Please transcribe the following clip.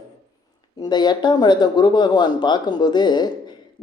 இந்த 8ஆம் இடத்தை குரு பகவான் பார்க்கும்போது.